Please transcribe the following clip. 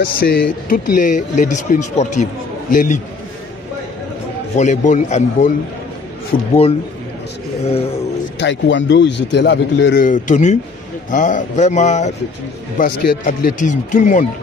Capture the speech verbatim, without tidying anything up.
C'est toutes les, les disciplines sportives, les ligues, volleyball, handball, football, euh, taekwondo, ils étaient là avec leur tenue. Hein, vraiment, basket, athlétisme, tout le monde.